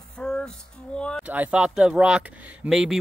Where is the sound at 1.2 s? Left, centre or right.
Centre.